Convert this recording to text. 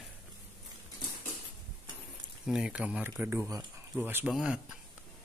Ini kamar kedua, luas banget.